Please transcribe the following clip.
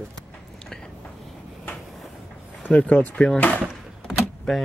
Clear coat's peeling. Bang.